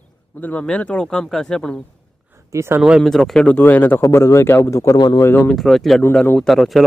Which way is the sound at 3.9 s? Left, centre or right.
Left.